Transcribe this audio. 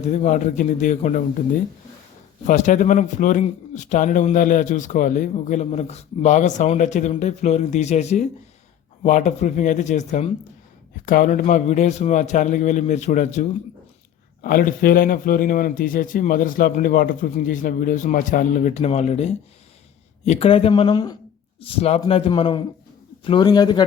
Water కిందకి దిగకుండా ఉంటుంది. First అయితే మనం ఫ్లోరింగ్ స్టాండర్డ్ ఉందా లేదా చూసుకోవాలి. ఒకవేళ మనకు బాగా సౌండ్ వచ్చేది ఉంటే ఫ్లోరింగ్ తీసేసి వాటర్ ప్రూఫింగ్ అయితే చేస్తాం. కావాలంటే మా వీడియోస్ మా ఛానల్కి వెళ్ళి మీరు చూడొచ్చు. ఆల్రెడీ ఫెయిల్ అయిన ఫ్లోరింగ్ని మనం తీసేసి మదర్ స్లాబ్ నుండి వాటర్ ప్రూఫింగ్ చేసిన వీడియోస్ మా ఛానల్లో పెట్టినాం ఆల్రెడీ. ఇక్కడైతే మనం స్లాబ్ని అయితే మనం ఫ్లోరింగ్ అయితే.